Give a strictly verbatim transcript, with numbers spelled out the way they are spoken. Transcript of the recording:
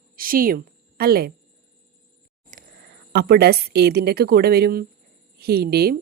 ഷീയും അല്ലേ? അപ്പോൾ ഡസ് ഏതിന്റെയൊക്കെ കൂടെ വരും? ഹീന്റെയും.